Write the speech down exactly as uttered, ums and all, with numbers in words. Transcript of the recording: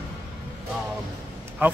Um, how